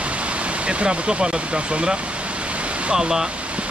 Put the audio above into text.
Etrafı toparladıktan sonra vallahi.